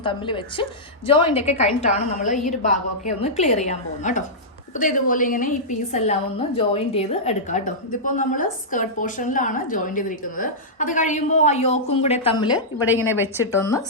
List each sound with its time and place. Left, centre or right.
0.0 s a woman's voice: centre
12.5 s a woman's voice: centre
13.6 s speech: centre